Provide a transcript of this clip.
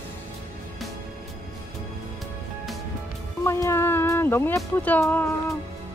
어머야, 너무 예쁘죠?